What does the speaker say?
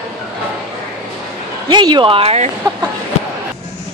Yeah, you are.